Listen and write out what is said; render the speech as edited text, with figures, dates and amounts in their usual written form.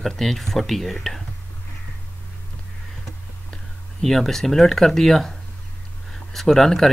करते हैं 48। यहाँ पे सिमुलेट कर दिया, इसको रन करें।